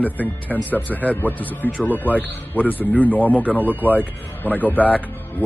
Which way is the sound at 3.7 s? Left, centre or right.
Right.